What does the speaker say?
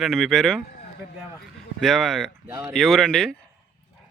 అండి మీ పేరు? దేవా. ఏ ఊరండి?